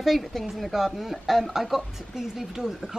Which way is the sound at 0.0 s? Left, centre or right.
Centre.